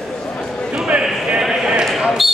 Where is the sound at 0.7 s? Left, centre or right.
Centre.